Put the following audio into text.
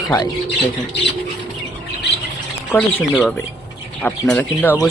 খায়। দেখুন কত সুন্দরভাবে। আপনারা কিন্তু অবশ্যই।